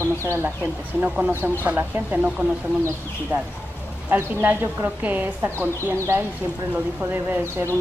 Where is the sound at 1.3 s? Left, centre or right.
Right.